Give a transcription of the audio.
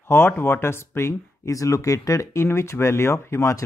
Hot water spring is located in which valley of Himachal?